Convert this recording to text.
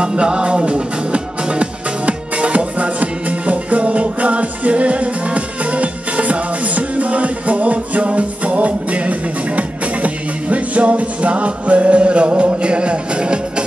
Dał poznać i pokochać cię. Zatrzymaj pociąg wspomnień i wysiądź na peronie.